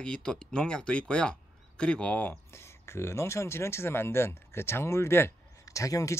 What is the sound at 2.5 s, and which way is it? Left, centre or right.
Speech, left.